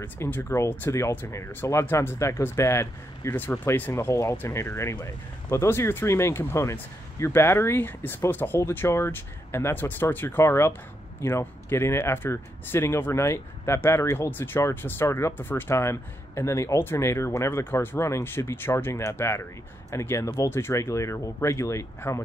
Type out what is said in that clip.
It's integral to the alternator. So a lot of times if that goes bad, you're just replacing the whole alternator anyway. But those are your three main components. Your battery is supposed to hold a charge, and that's what starts your car up. You know, getting it after sitting overnight. That battery holds the charge to start it up the first time, and then the alternator, whenever the car's running, should be charging that battery. And again, the voltage regulator will regulate how much